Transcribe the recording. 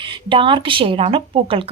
Dark ഷെയ്ഡാണ് പൂക്കൾക്ക്.